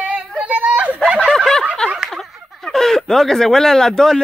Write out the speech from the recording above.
No, que se huelan las dos.